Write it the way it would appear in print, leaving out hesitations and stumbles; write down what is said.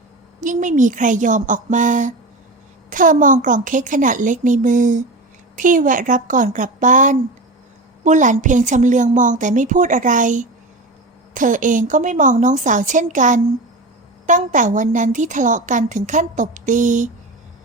ยิ่งไม่มีใครยอมออกมา เธอมองกล่องเค้กขนาดเล็กในมือ ที่แวะรับก่อนกลับบ้าน บุหลันเพียงชำเลืองมองแต่ไม่พูดอะไร เธอเองก็ไม่มองน้องสาวเช่นกัน ตั้งแต่วันนั้นที่ทะเลาะกันถึงขั้นตบตี